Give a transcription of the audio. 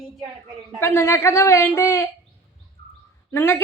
ഇപ്പൊ നിങ്ങൾക്കെന്നാ വേണ്ട? നിങ്ങൾക്ക്?